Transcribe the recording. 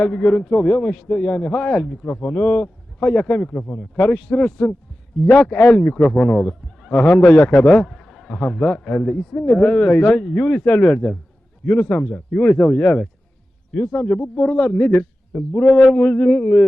Bir görüntü oluyor ama işte yani ha el mikrofonu ha yaka mikrofonu. Karıştırırsın, yak el mikrofonu olur. Ahan da yakada, ahan da elde. İsmin nedir dayıcığım? Evet, ben Yunus Elver'den. Yunus amca. Yunus amca, evet. Yunus amca, bu borular nedir? Buralarımızın.